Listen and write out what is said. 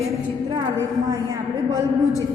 એમ ચિત્ર આલેખમાં અહીંયા આપણે બલ્બનું ચિત્ર.